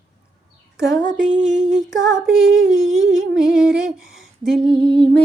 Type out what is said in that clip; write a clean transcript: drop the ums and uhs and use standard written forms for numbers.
कभी कभी मेरे दिल.